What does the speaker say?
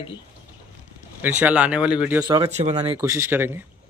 इंशाल्लाह आने वाली वीडियोस और अच्छे बनाने की कोशिश करेंगे।